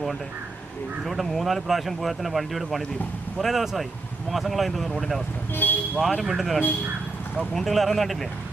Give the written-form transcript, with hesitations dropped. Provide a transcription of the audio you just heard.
പോകണ്ടേ? ഇതിലൂടെ മൂന്നാല് പ്രാവശ്യം പോയാൽ തന്നെ വണ്ടിയുടെ പണി തീരും. കുറേ ദിവസമായി, മാസങ്ങളായി തോന്നുന്നു റോഡിന്റെ അവസ്ഥ. ആരും മിണ്ടുന്നത് കണ്ടില്ല. ആ കുണ്ടുകൾ ഇറങ്ങുന്ന കണ്ടില്ലേ?